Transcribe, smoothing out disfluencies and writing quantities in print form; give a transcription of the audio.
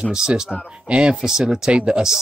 System and facilitate the